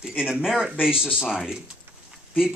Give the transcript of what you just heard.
In a merit-based society, people